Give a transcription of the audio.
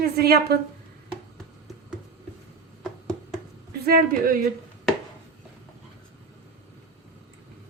Yapın. Güzel bir öğün.